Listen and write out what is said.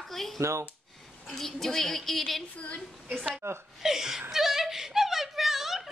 No. Do we eat in food? It's like. Am I brown?